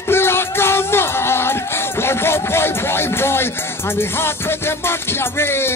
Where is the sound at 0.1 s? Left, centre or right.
Left.